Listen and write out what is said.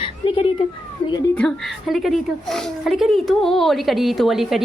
Halika dito, halika dito, halika dito, halika dito, oh, halika dito, halika dito.